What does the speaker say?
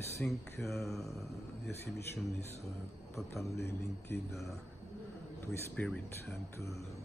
I think the exhibition is totally linked to his spirit and to